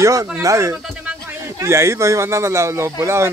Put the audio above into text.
Yo, nadie. Y ahí nos iban dando los volados.